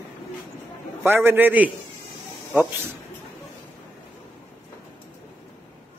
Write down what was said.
Fire when ready. Oops.